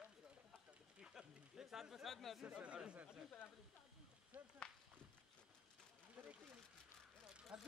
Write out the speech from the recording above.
एक साथ में, साथ में।